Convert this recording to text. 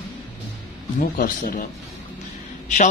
Mukhang sarap. Shout